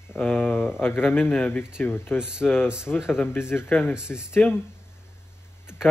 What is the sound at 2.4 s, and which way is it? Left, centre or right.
Speech, left.